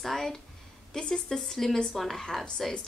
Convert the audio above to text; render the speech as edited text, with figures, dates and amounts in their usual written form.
Side. This is the slimmest one I have, so it's